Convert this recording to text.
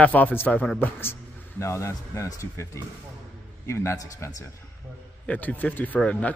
Half off is $500. No, then it's $250. Even that's expensive. Yeah, $250 for a nut.